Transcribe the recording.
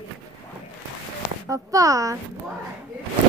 Afar.